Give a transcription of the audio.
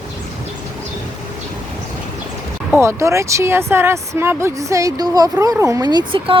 О, до речі, я зараз, мабуть, зайду в Аврору. Мені цікаво.